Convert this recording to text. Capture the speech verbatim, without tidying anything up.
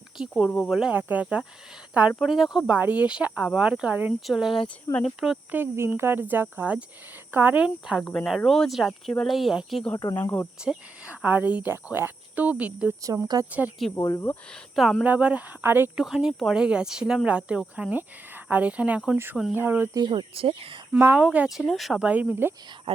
কি করব বলো একা একা। তারপরে দেখো বাড়ি এসে আবার কারেন্ট চলে গেছে, মানে প্রত্যেক দিনকার যা কাজ, কারেন্ট থাকবে না, রোজ রাত্রিবেলায় একই ঘটনা ঘটছে। আর এই দেখো এত বিদ্যুৎ চমকাচ্ছে আর কি বলবো। তো আমরা আবার আর একটুখানি পরে গেছিলাম রাতে ওখানে। আর এখানে এখন সন্ধ্যা আরতি হচ্ছে, মাও গেছিলো সবাই মিলে। আর।